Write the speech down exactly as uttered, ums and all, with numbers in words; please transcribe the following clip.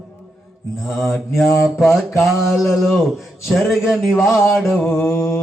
నా జ్ఞాపకాలలో చెరగని వాడవు.